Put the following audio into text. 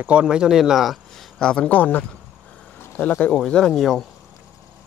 Con mấy cho nên là vẫn còn này. Thế là cây ổi rất là nhiều.